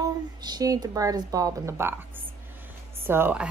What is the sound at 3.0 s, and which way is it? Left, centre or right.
Speech, centre.